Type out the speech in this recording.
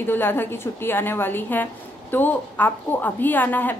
ईद उल अज़हा की छुट्टी आने वाली है, तो आपको अभी आना है।